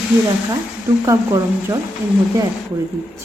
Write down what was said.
দিয়ে রাখা 2 কাপ গরম জল এর মধ্যে অ্যাড করে দিচ্ছি।